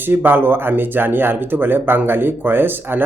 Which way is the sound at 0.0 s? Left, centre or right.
Right.